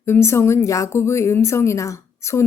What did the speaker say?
음성은 야곱의 음성이나.